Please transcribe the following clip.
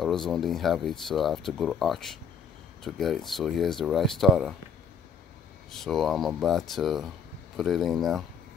Autozone didn't have it, so I have to go to Arch to get it. So here's the right starter. So I'm about to put it in now.